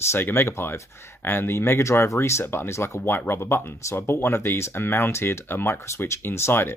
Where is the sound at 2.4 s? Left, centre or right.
Left.